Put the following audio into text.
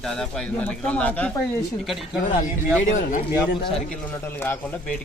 దాదాపు 500 ఎకరాల దాకా ఇక్కడ మియాపూర్ సర్కిల్ ఉన్నట్టు కాకుండా బయటికి.